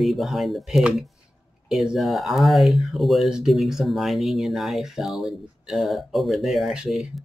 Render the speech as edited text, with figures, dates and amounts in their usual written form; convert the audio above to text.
Behind the pig is I was doing some mining and I fell in over there actually.